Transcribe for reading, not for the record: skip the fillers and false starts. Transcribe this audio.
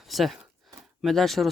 Все. Ми далі.